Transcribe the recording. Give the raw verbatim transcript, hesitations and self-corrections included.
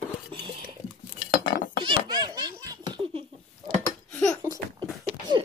Stupid bear.